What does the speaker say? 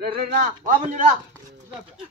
Ready, ரெடிண்ணா. வா, புரிஞ்சுடா.